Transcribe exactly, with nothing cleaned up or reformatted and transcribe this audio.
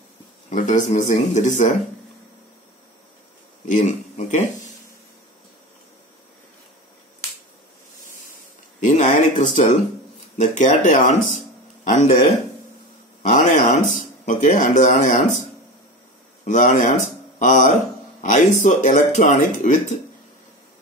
Letter is missing, that is a in. Okay. In ionic crystal, the cations and anions, okay, and the anions, the anions are isoelectronic with